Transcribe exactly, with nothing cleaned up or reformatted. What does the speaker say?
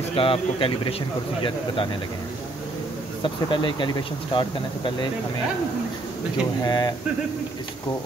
इसका आपको calibration procedure बताने लगे हैं। सबसे पहले कैलिब्रेशन स्टार्ट करने से पहले हमें जो है इसको।